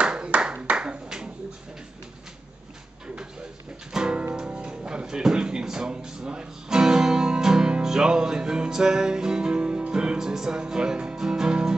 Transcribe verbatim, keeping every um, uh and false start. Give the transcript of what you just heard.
Had a few drinking songs tonight. Jolly Booty, Booty Sacre.